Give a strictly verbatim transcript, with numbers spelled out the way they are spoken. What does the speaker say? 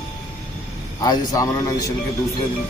आज इस आमरण अनशन के दूसरे दिन।